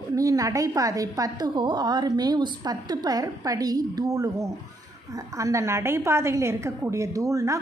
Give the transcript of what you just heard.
நீ நடைபாதை பத்து ஹோ ஆறு மே உஸ் பத்து பர் படி தூளுவோம். அந்த நடைபாதையில் இருக்கக்கூடிய தூள்னா.